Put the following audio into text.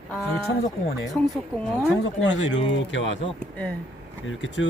여기 청석공원이에요. 청석공원. 청석공원에서 이렇게 와서 네. 이렇게 쭉.